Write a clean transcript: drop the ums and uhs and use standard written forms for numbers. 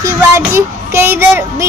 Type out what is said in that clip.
शिवाजी के इधर भी।